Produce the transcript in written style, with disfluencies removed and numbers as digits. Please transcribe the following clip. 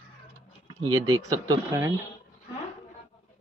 ये देख सकते हो फ्रेंड।